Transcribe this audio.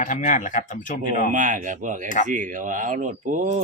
ทำงานแหละครับท่านผู้ชมพี่น้อง โทรมากับพวก FC ก็ว่าเอารถปู